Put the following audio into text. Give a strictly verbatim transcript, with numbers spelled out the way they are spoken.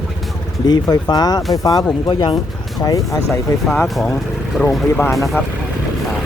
ดีไฟฟ้าไฟฟ้าผมก็ยังใช้อาศัยไฟฟ้าของโรงพยาบาลนะครับ อ่า